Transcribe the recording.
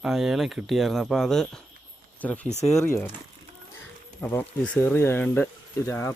ആ ഏലം കിട്ടിയായിരുന്നു. അപ്പോൾ അത് ഇച്ചിരി ഫിസേറിയായിരുന്നു. അപ്പം ഫിസേറിയ ആയതുകൊണ്ട്.